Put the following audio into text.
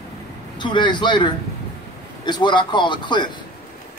2 days later, it's what I call a cliff.